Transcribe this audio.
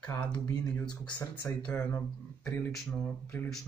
ka dubini ljudskog srca i to je ono prilično, prilično.